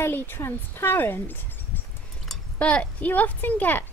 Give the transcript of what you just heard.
Fairly transparent, but you often get